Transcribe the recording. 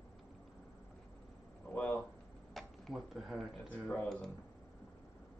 Well, What the heck, it's dude? frozen.